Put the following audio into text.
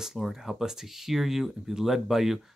Lord, help us to hear you and be led by you.